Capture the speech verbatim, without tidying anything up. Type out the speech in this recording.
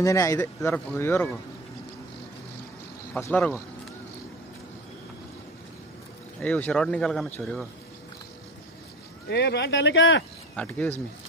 नहीं, इधर इधर यो रखो, फसला रखो। ये उसे रॉड निकाल का ना छोरे को। ए रॉड डाले क्या? अटके उसमें।